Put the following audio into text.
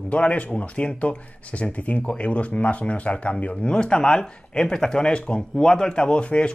Dólares, unos 165 euros más o menos al cambio. No está mal en prestaciones, con 4 altavoces,